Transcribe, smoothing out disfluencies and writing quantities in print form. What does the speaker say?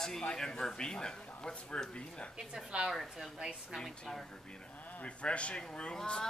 Tea and verbena. What's verbena? It's a flower. It's a nice smelling Green tea and flower. verbena. Refreshing rooms.